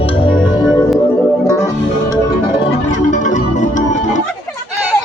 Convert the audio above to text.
(no speech)